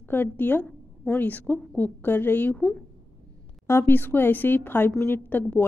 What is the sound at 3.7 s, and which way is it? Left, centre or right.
A woman's voice, left.